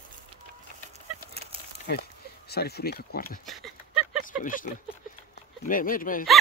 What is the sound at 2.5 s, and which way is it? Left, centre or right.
Speech, left.